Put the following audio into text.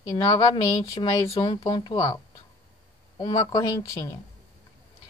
E novamente mais um ponto alto, uma correntinha.